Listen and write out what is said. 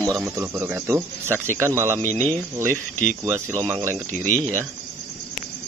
Warahmatullahi wabarakatuh. Saksikan malam ini live di Gua Selomangleng Kediri ya.